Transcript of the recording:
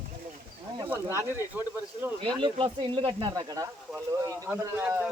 వాళ్ళు రానిరు ఎటువంటి పరిస్థితుల్లో. ఇండ్లు ప్లస్ ఇండ్లు కట్టినారు అక్కడ వాళ్ళు. ఇంటి ముందర.